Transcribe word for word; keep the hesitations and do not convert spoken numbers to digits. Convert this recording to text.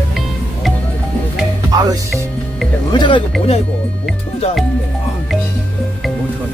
아유씨. 야, 의자가 이거 뭐냐 이거. 이거 목탁 의자 있네. 아유씨. 목탁.